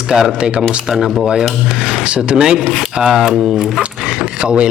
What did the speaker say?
Diskarte, kamusta na po kayo? So tonight, kakauwi.